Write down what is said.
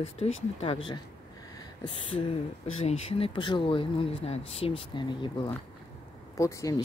Точно так же с женщиной пожилой, ну не знаю, 70, наверное, ей было, под 70.